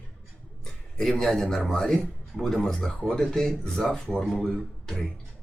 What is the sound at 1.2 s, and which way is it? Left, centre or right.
Speech, centre.